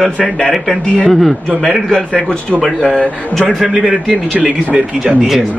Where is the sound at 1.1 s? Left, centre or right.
Centre.